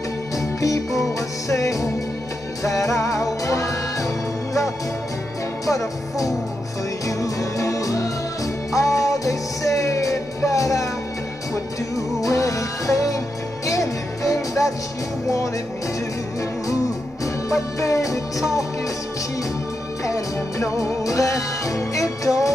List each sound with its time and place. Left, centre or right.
0.4 s music: left
5.7 s music: left
12.2 s music: left
17.2 s music: left
20.1 s music: left